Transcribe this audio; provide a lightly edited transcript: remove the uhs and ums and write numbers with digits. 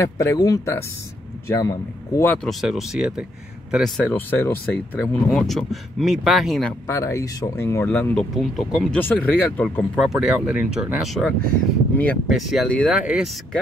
Preguntas, llámame 407-300-6318. Mi página paraisoenorlando.com. Yo soy realtor con Property Outlet International. Mi especialidad es